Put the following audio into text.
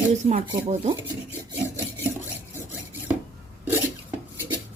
Use ಮಾಡ್ಕೋಬೋದು.